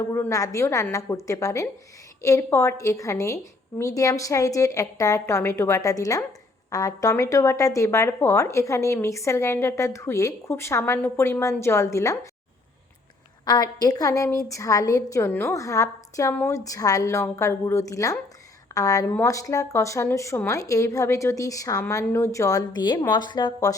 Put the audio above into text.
গুঁড়ো না দিয়েও রান্না করতে পারেন। এরপর এখানে মিডিয়াম সাইজের একটা টমেটো বাটা দিলাম। আর টমেটো বাটা দেবার পর এখানে মিক্সার গ্রাইন্ডারটা ধুয়ে খুব সামান্য পরিমাণ জল দিলাম। আর এখানে আমি ঝালের জন্য হাফ চামচ ঝাল লঙ্কার গুঁড়ো দিলাম। আর মশলা কষানোর সময় এইভাবে যদি সামান্য জল দিয়ে মশলা।